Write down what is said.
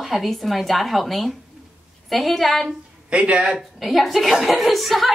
Heavy, so my dad helped me. Say hey, Dad. Hey, Dad. You have to come in the shot.